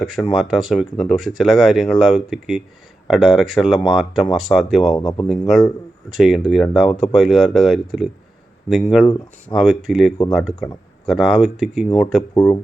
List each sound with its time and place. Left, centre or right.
0.0 s speech: centre
4.9 s speech: centre
5.2 s speech: centre
12.3 s speech: centre